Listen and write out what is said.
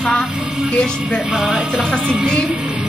כי יש אצל החסידים.